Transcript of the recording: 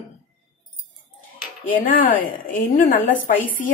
ஏன்னா இன்னும் நல்லா ஸ்பைசியா.